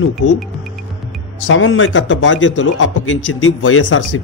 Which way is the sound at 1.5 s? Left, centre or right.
Left.